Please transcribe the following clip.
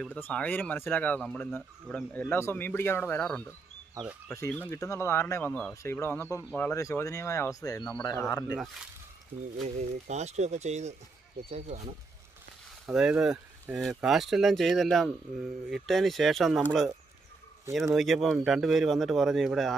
ഇവിടുത്തെ സാഹചര്യം മനസ്സിലാക്കാതെ നമ്മളിന്ന് ഇവിടെ എല്ലാ ദിവസവും മീൻ പിടിക്കാൻ ഇവിടെ വരാറുണ്ട്. അതെ. പക്ഷേ ഇന്നും കിട്ടുന്നുള്ള ധാരണ വന്നതാണ്. പക്ഷേ ഇവിടെ വന്നപ്പം വളരെ ശോചനീയമായ അവസ്ഥയായിരുന്നു നമ്മുടെ ആറിന്റെ. കാസ്റ്റുമൊക്കെ ചെയ്ത് വെച്ചേക്കുവാണ്. അതായത് കാസ്റ്റെല്ലാം ചെയ്തെല്ലാം ഇട്ടതിന് ശേഷം നമ്മൾ ഇങ്ങനെ നോക്കിയപ്പം രണ്ടുപേര് വന്നിട്ട് പറഞ്ഞു ഇവിടെ.